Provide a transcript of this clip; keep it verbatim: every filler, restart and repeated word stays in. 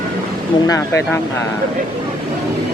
มุ่งหน้าไปทางอ่า